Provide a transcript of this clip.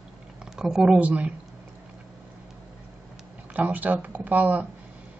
Кукурузный. Потому что я вот покупала.